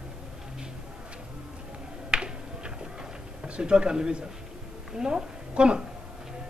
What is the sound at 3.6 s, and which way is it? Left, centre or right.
A woman's voice, right.